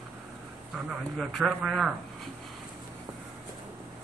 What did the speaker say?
No, you gotta trap my arm.